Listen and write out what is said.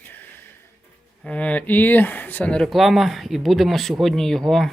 І це не реклама, і будемо сьогодні його.